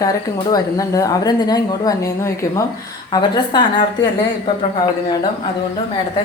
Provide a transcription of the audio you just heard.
ആൾക്കാരൊക്കെ ഇങ്ങോട്ട് വരുന്നുണ്ട്. അവരെന്തിനാ ഇങ്ങോട്ട് വന്നതെന്ന് ചോദിക്കുമ്പോൾ അവരുടെ സ്ഥാനാർത്ഥിയല്ലേ ഇപ്പോൾ പ്രഭാവതി മേഡം, അതുകൊണ്ട് മേഡത്തെ.